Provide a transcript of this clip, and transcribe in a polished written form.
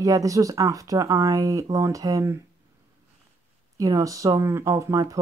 Yeah, this was after I loaned him, you know, some of my